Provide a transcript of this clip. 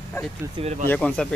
ये तुलसी मेरे ये कौन सा?